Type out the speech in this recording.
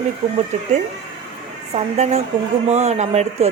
கும்பிட்டுட்டு சந்தனம் குங்குமம் நம்ம எடுத்து.